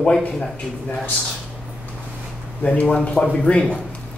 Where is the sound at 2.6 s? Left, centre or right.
Left.